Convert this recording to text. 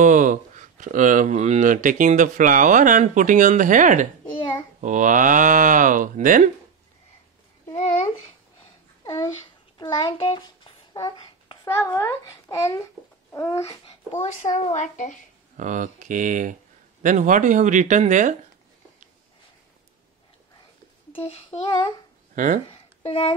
Oh, taking the flower and putting on the head. Yeah. Wow. Then? Then I planted flower and pour some water. Okay. Then what you have written there? This here. Huh?